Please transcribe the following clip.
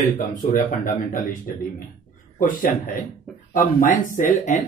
Welcome Surya fundamental study में। Question है, a man sell an